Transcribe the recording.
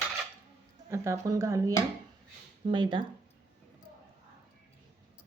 आता आपण घालूया मैदा.